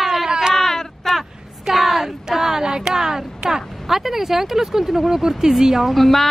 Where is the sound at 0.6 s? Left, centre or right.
Centre.